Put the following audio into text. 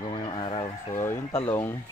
Ngayong araw. So yung talong,